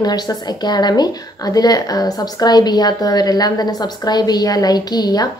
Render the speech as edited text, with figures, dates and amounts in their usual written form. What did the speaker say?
Nurses academy. അതിൽ subscribe ചെയ്യാത്തവരെല്ലാം തന്നെ subscribe ചെയ്യുക, ലൈക്ക് ചെയ്യുക.